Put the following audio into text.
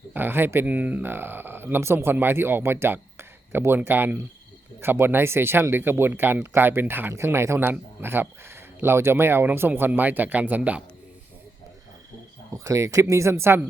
ให้เป็น น้ำส้มควันไม้ที่ออกมาจากกระบวนการ carbonization หรือกระบวนการกลายเป็นถ่านข้างในเท่านั้นนะครับ เราจะไม่เอาน้ำส้มควันไม้จากการสันดาป โอเค คลิปนี้สั้นๆ